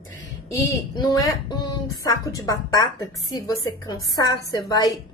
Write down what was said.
E não é um saco de batata que se você cansar, você vai